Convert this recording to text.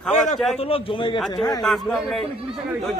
খাবার চাই। কত লোক জমে গেছে। হ্যাঁ, কাজকর্ম নেই।